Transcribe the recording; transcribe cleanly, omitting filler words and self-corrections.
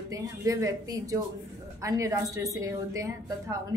होते हैं। वे व्यक्ति जो अन्य राष्ट्र से होते हैं तथा उन्हें।